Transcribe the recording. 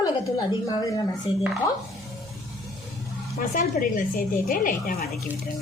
மிளகாத்தூள் அதிகமாகவே நம்ம சேர்த்திருக்கோம். மசால் பொடிகளை சேர்த்துட்டு லைட்டாக வதக்கி விட்டுருங்க.